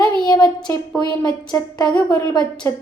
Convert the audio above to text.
பச்சை புயல் மச்சத்தகு பொருள் பட்ச.